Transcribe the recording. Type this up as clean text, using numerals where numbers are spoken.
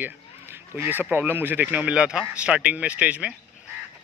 तो ये सब प्रॉब्लम मुझे देखने को मिला था स्टार्टिंग में स्टेज में।